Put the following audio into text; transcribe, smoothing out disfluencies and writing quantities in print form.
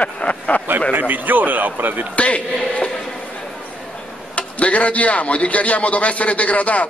Ma è migliore l'opera di te! Degradiamo e dichiariamo dove essere degradato.